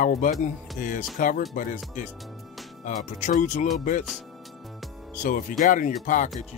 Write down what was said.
Power button is covered, but it protrudes a little bit. So if you got it in your pocket, you